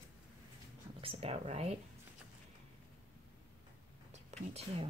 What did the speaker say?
That looks about right. 2.2.